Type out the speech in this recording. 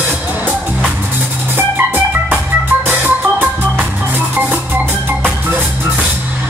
(no speech)